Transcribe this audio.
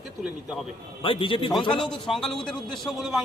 তুলে নিতে হবে। ভাই, বিজেপি সংখ্যালঘুদের উদ্দেশ্য বলবো।